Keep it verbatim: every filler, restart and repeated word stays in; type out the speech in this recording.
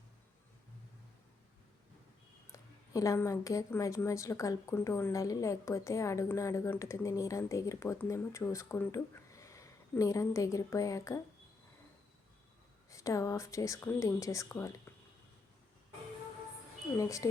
ఇలా మగ్గాక మధ్య మధ్యలో కలుపుకుంటూ ఉండాలి, లేకపోతే అడుగున అడుగంటుతుంది, నీరంతా ఎగిరిపోతుందేమో చూసుకుంటూ. నీరంతా ఎగిరిపోయాక స్టవ్ ఆఫ్ చేసుకుని దించేసుకోవాలి. నెక్స్ట్.